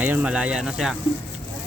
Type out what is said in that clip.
Ngayon malaya na siya.